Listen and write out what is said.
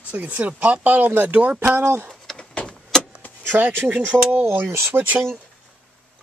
So you can fit a pop bottle in that door panel. Traction control, all your switching.